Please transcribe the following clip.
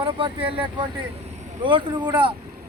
వనపర్తి వెళ్ళేటువంటి రోడ్డును కూడా.